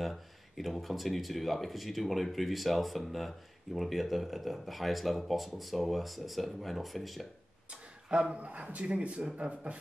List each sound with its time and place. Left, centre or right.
0.0 s speech: centre
7.7 s a sound: centre
8.4 s speech: right